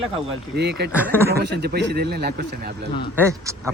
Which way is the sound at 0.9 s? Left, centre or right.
Centre.